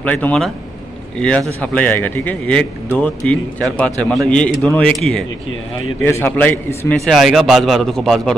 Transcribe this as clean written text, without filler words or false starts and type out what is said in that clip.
Supply तुम्हारा ये यहाँ से सप्लाई आएगा, ठीक है। 1 2 3 4 5 6, मतलब ये दोनों एक ही है। एक ही है, हाँ, ये सप्लाई इसमें से आएगा बासबार, देखो बासबार।